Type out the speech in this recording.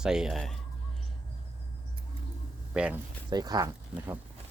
ใส่ แปลงใส่ข้างนะครับ